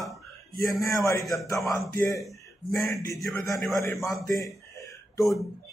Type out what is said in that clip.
ये न हमारी जनता मानती है, न डीजे बजाने वाले मानते हैं। तो।